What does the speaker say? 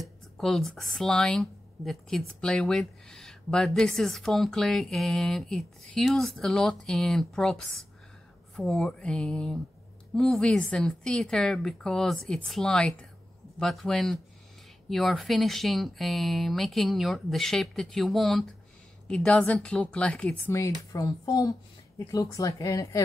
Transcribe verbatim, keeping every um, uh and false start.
Called slime that kids play with, but this is foam clay, and it's used a lot in props for uh, movies and theater because it's light. But when you are finishing uh, making your the shape that you want, it doesn't look like it's made from foam. It looks like an